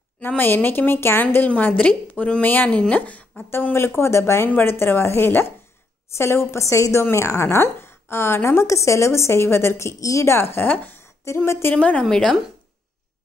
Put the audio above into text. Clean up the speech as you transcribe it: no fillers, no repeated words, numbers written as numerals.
நம்ம என்றைக்குமே கேண்டில் மாதிரி பொறுமையாக நின்று மற்றவங்களுக்கும் அதை பயன்படுத்துகிற வகையில் செலவு செய்தோமே ஆனால் நமக்கு செலவு செய்வதற்கு ஈடாக திரும்ப திரும்ப நம்மிடம்.